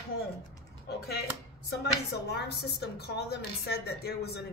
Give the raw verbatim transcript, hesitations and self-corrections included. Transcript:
Home, okay? Somebody's alarm system called them and said that there was an